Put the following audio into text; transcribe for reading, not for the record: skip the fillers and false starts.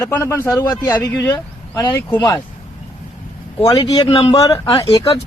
પણ શરૂઆતથી આવી ગયું છે અને એની ખુમાસ ક્વોલિટી એક નંબર અને એક જ.